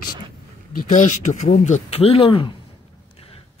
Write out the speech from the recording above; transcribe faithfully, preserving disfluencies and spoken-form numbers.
Detached from the trailer.